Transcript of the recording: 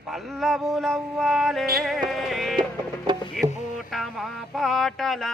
పల్లవులవ్వాలే ఈ పూట మా పాటల.